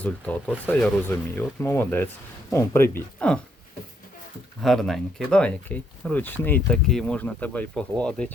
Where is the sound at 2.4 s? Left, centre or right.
Left.